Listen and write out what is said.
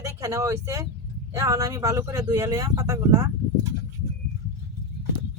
দেখে নেওয়া হয়েছে। এখন আমি ভালো করে ধুইয়া লইয়াম পাতাগুলা।